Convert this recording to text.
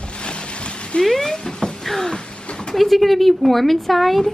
Is it going to be warm inside?